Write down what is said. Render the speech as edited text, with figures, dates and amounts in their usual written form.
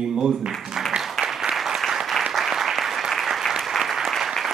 Moses.